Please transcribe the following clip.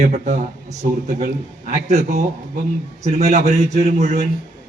പ്രിയപ്പെട്ട സുഹൃത്തുക്കൾ, ആക്ടർ ഇപ്പോൾ ഇപ്പം സിനിമയിൽ അഭിനയിച്ചവർ മുഴുവൻ.